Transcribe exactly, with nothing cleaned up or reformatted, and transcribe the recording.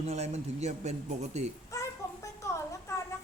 อะไรมันถึงจะเป็นปกติ ก็ให้ผมไปก่อนแล้วกันนะ